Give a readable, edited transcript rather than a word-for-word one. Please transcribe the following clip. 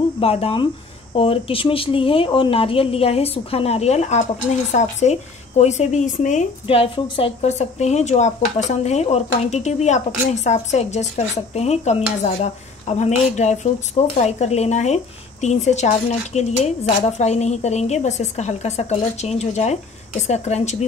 बादाम और किशमिश ली है और नारियल लिया है, सूखा नारियल। आप अपने हिसाब से कोई से भी इसमें dry fruits add कर सकते हैं जो आपको पसंद है, और क्वांटिटी भी आप अपने हिसाब से एडजस्ट कर सकते हैं, कम या ज़्यादा। अब हमें ड्राई फ्रूट्स को फ्राई कर लेना है 3 से 4 मिनट के लिए। ज़्यादा फ्राई नहीं करेंगे, बस इसका हल्का सा कलर चेंज हो जाए, इसका क्रंच भी।